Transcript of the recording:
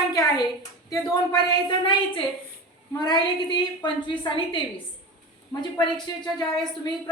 संख्या आहे ते दोन पर्याय तर नाहीच आहे. मग राहिले किती? 25 आणि 23. म्हणजे परीक्षेच्या ज्यावेळेस तुम्ही.